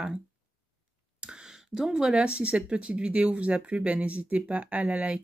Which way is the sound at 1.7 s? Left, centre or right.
Centre.